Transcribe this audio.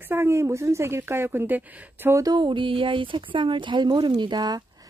색상이 무슨 색일까요? 근데 저도 우리 이 아이 색상을 잘 모릅니다.